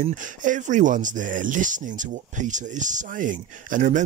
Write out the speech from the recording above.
Everyone's there listening to what Peter is saying. And remember,